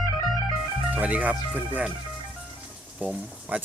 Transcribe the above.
สวัสดีครับเพื่อนๆ ผมมา